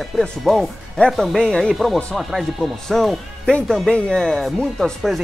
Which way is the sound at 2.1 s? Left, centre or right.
Centre.